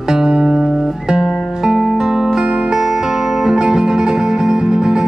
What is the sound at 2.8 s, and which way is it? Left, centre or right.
Music, centre.